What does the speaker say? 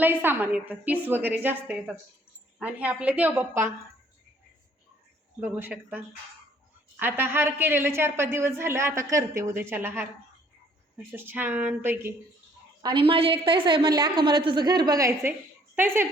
लई सामान येतं, पीस वगैरे जास्त येतात. आणि हे आपले देवबाप्पा बघू शकता. आता हार केलेलं 4-5 दिवस झालं, आता करते उद्याच्याला हार असं छानपैकी. आणि माझे एक ताईसाहेब म्हणले, आका मला तुझं घर बघायचंय. ताईसाहेब.